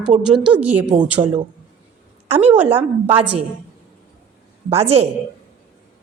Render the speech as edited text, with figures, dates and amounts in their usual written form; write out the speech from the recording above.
পর্যন্ত গিয়ে পৌঁছলো। আমি বললাম, বাজে বাজে।